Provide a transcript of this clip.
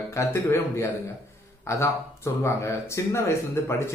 கத்துக்கவே முடியாதுங்க. அதான் சொல்லுவாங்க, சின்ன வயசுல இருந்து படிச்சு.